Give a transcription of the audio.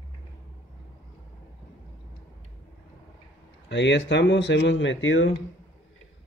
Ahí estamos, hemos metido.